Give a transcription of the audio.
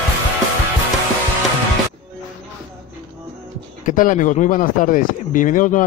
¿Qué tal, amigos? Muy buenas tardes. Bienvenidos nuevamente.